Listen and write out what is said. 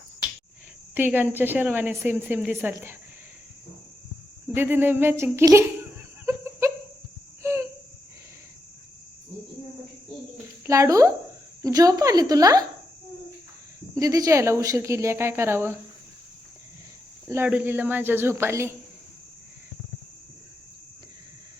तिघांच्या शेरवाने same same दिसाल त्या. दीदीने मॅचिंग केली. लाडू, झोप आली तुला? दीदीच्या यायला उशीर केली आहे, काय करावं? लाडूलीला माझ्या झोप आली.